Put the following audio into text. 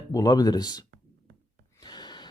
Bulabiliriz.